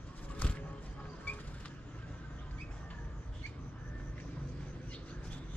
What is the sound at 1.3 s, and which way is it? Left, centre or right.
Vehicle, left.